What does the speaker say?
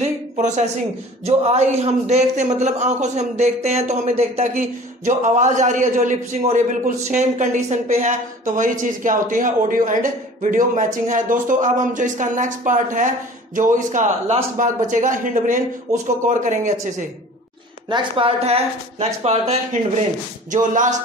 Processing. जो आई हम देखते हैं, मतलब आंखों से हम देखते हैं तो हमें देखता है कि जो आवाज आ रही है, जो लिपसिंग और ये बिल्कुल सेम कंडीशन पे है, तो वही चीज क्या होती है, audio and video matching है। दोस्तों अब हम जो इसका नेक्स्ट पार्ट है, जो इसका लास्ट भाग बचेगा हिंड ब्रेन, उसको कवर करेंगे अच्छे से। नेक्स्ट पार्ट है हिंड ब्रेन, जो लास्ट।